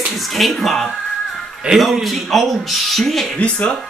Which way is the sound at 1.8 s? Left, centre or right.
Centre.